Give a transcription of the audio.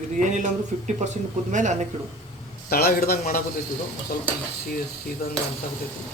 ಇದು ಏನಿಲ್ಲ ಅಂದ್ರೆ 50% ಕುದ್ಮೇಲೆ ಅನ್ನಕ್ಕೆ ಇಡು. ತಳ ಹಿಡ್ದಂಗೆ ಮಾಡಾಕತ್ತೈತಿ ಇದು, ಸ್ವಲ್ಪ ಸೀದಂಗೆ ಅನ್ಸಾಕತೈತಿ.